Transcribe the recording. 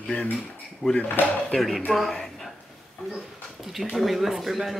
Would have been 39. Did you hear me whisper by the